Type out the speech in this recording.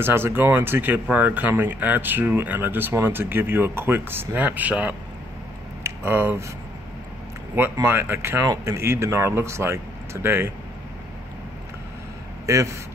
How's it going? TK Pryor coming at you, and I just wanted to give you a quick snapshot of what my account in eDinar looks like today. If